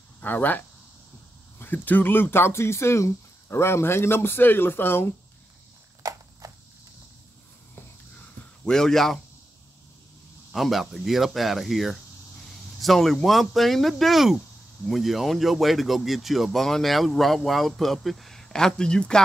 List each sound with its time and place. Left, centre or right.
0.2 s speech: left
6.0 s a sound: right
6.4 s insect: right
8.6 s speech: centre
10.5 s speech: centre